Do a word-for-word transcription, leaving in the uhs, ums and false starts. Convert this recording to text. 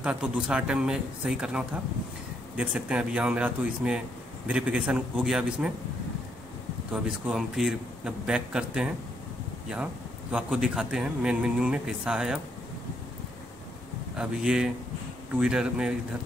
था तो दूसरा अटेम्प्ट में सही करना था। देख सकते हैं अभी यहाँ मेरा तो इसमें वेरिफिकेशन हो गया अब इसमें। तो अब इसको हम फिर अब बैक करते हैं यहाँ, तो आपको दिखाते हैं मेन मेन्यू में कैसा है। अब अब ये ट्विटर में इधर।